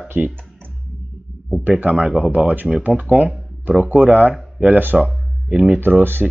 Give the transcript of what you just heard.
Aqui o pcamargo@hotmail.com, procurar, e olha só, ele me trouxe